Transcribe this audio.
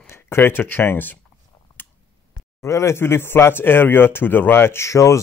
crater chains. Relatively flat area to the right shows